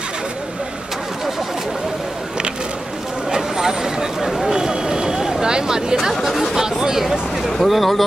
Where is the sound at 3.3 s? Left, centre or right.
Centre.